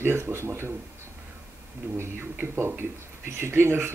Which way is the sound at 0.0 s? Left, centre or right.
Right.